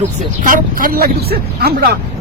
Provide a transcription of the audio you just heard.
ঢুকছে। কার লাগি ঢুকছে? আমরা।